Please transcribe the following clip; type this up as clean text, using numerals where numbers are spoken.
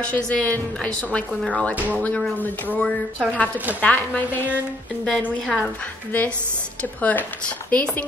Brushes in. I just don't like when they're all like rolling around the drawer. So I would have to put that in my van. And then we have this to put these things.